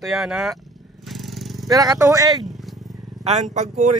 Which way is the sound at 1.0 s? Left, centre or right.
Centre.